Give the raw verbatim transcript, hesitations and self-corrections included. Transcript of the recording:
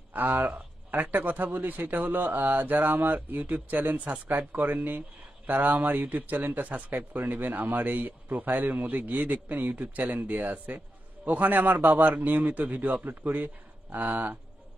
আর আরেকটা কথা বলি, সেটা হলো যারা আমার YouTube channel subscribe করেননি তারা আমার ইউটিউব চ্যানেলটা সাবস্ক্রাইব করে নেবেন। আমার এই প্রোফাইলের মধ্যে গিয়ে দেখবেন ইউটিউব চ্যানেল দেওয়া আছে, ওখানে আমার বাবার নিয়মিত ভিডিও আপলোড করি।